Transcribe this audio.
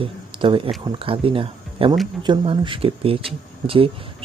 তবে এখন কাঁদি না। এমন একজন মানুষকে পেয়েছি যে।